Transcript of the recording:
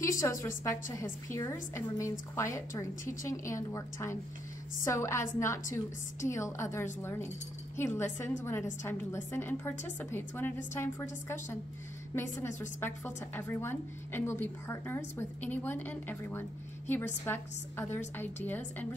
He shows respect to his peers and remains quiet during teaching and work time, so as not to steal others' learning. He listens when it is time to listen and participates when it is time for discussion. Mason is respectful to everyone and will be partners with anyone and everyone. He respects others' ideas and